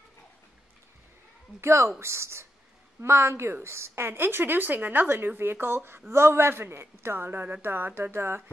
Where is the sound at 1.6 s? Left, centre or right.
Right.